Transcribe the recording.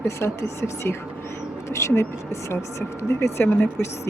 Підписатися всіх, хто ще не підписався, хто дивиться мене постійно.